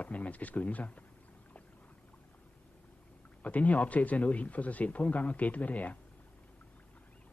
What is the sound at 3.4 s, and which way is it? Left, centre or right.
Speech, left.